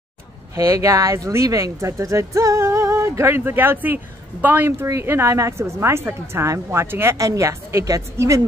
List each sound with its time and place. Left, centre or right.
0.6 s speech: right
7.2 s speech: right